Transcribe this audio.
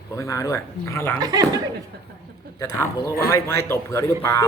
ผมไม่มาด้วยข้างหลัง จะถามผมว่าให้ตบเผื่อด้วยหรือเปล่า